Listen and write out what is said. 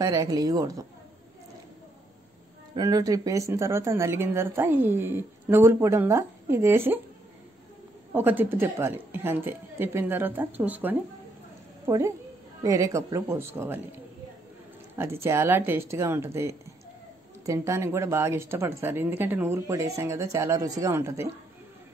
రేఖలు వేయకూడదు. రెండో ట్రిప్ వేసిన తర్వాత నలిగిన తర్వాత ఈ నువ్వుల పొడి ఉందా ఇది వేసి ఒక తిప్పు తిప్పాలి, ఇక అంతే. తిప్పిన తర్వాత చూసుకొని పొడి వేరే కప్పులో పోసుకోవాలి. అది చాలా టేస్ట్గా ఉంటుంది, తినటానికి కూడా బాగా ఇష్టపడతారు. ఎందుకంటే నువ్వుల పొడి వేసాం కదా, చాలా రుచిగా ఉంటుంది.